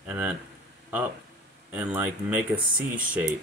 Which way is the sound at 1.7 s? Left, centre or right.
Centre.